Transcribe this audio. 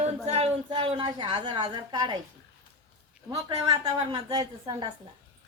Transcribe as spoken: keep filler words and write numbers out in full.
चाळून चाळून चाळून असे हजार हजार काढायचे. मोकळ्या वातावरणात जायचं संडासला.